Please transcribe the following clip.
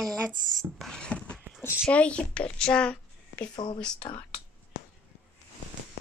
And let's show you picture before we start.